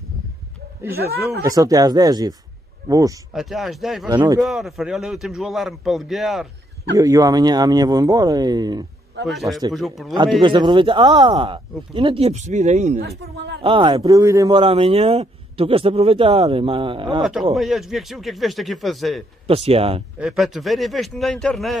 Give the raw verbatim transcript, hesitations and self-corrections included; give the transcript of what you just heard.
E Jesus. É só até às dez, Ivo. Hoje. Até às dez, vamos embora. Falei, olha, temos o alarme para ligar. E eu, eu amanhã, amanhã vou embora e... Pois é, pois o problema é Ah, tu queres aproveitar? Ah! Eu não tinha percebido ainda. Ah, é para eu ir embora amanhã, tu queres aproveitar. Mas, ah, então como é, o que é que vieste aqui fazer? Passear. É para te ver e veste-me na internet.